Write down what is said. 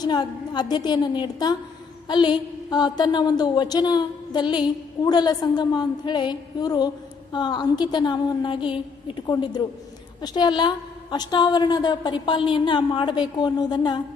ಆದ್ಯತೆಯನ್ನು ನೀಡ್ತಾ ಅಲ್ಲಿ ತನ್ನ ಒಂದು ವಚನದಲ್ಲಿ ಕೂಡಲ ಸಂಗಮ ಅಂಥೇಳಿ ಇವರು ಅಂಕಿತ ನಾಮವನ್ನಾಗಿ ಇಟ್ಕೊಂಡಿದ್ರು. ಅಷ್ಟೇ ಅಲ್ಲ, ಅಷ್ಟಾವರಣದ ಪರಿಪಾಲನೆಯನ್ನು ಮಾಡಬೇಕು ಅನ್ನೋದನ್ನು.